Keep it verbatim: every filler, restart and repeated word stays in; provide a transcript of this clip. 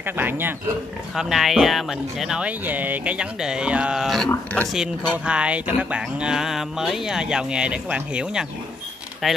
Các bạn nha. Hôm nay mình sẽ nói về cái vấn đề vaccine khô thai cho các bạn mới vào nghề để các bạn hiểu nha. Đây.